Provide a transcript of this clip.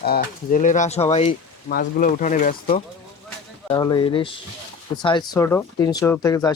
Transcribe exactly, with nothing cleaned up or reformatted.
জেলেরা সবাই মাছগুলো উঠানে ব্যস্ত। তাহলে ইলিশ সাইজ ছোট, তিনশো থেকে চারশো।